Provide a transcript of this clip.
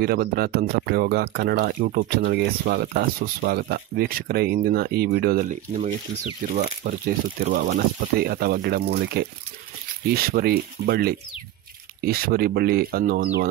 ವೀರಭದ್ರ ತಂತ್ರ ಪ್ರಯೋಗ ಕನ್ನಡ ಯೂಟ್ಯೂಬ್ ಚಾನಲ್ಗೆ ಸ್ವಾಗತ ಸುಸ್ವಾಗತ. ವೀಕ್ಷಕರೇ, ಇಂದಿನ ಈ ವಿಡಿಯೋದಲ್ಲಿ ನಿಮಗೆ ತಿಳಿಸುತ್ತಿರುವ ಪರಿಚಯಿಸುತ್ತಿರುವ ವನಸ್ಪತಿ ಅಥವಾ ಗಿಡಮೂಲಿಕೆ ಈಶ್ವರಿ ಬಳ್ಳಿ. ಈಶ್ವರಿ ಬಳ್ಳಿ ಅನ್ನೋ ಒಂದು.